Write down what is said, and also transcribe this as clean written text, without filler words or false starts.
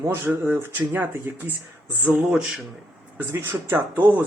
Може вчиняти якісь злочини з відчуття того.